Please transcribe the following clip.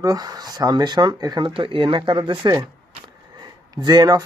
Summation, এখানে তো N আকারে দিছে, J N of.